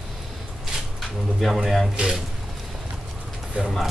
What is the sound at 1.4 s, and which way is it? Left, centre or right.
Speech, centre.